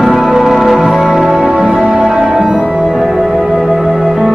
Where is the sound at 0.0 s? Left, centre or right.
Centre.